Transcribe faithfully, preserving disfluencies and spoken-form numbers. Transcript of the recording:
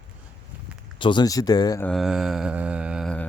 조선시대 에,